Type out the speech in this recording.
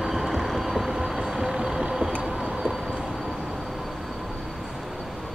(no speech)